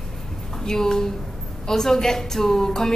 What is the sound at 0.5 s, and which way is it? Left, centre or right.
A woman's voice, centre.